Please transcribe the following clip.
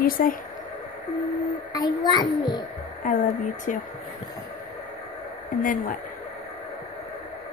You say? I love you. I love you too. And then what?